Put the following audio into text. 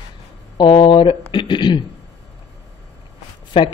और फैक्ट।